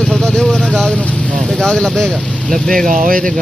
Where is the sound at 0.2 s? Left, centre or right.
Left.